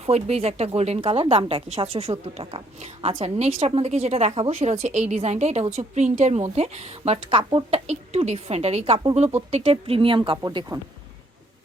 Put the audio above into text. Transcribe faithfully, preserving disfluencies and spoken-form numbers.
White base একটা golden colour, দামটা কি সাতশো সত্তর টাকা। আচ্ছা, নেক্সট আপনাদেরকে যেটা দেখাবো সেটা হচ্ছে এই ডিজাইনটা। এটা হচ্ছে প্রিন্টের মধ্যে, বাট কাপড়টা একটু ডিফারেন্ট। আর এই কাপড়গুলো প্রত্যেকটাই প্রিমিয়াম কাপড়, দেখুন।